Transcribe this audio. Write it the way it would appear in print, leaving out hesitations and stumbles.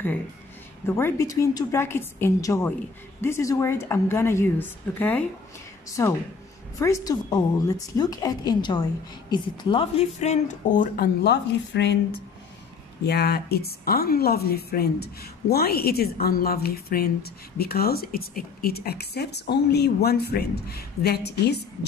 Okay, the word between two brackets, enjoy. This is a word I'm gonna use, okay? So, first of all, let's look at enjoy. Is it lovely friend or unlovely friend? Yeah, it's unlovely friend. Why it is unlovely friend? Because it accepts only one friend, that is.